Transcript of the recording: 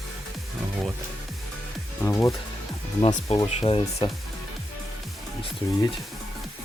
Вот. А вот в нас получается стоїть.